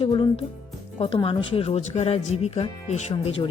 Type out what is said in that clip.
বলুন তো? কত মানুষের রোজগার আর জীবিকা এর সঙ্গে জড়িত।